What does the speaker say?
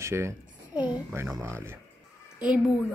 Sì. Meno male. Il buio.